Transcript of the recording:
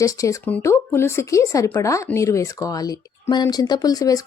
Adjust చేసుకుంటూ పులుసుకి సరిపడా నీరు వేసుకోవాలి. మనం చింతపులుసు.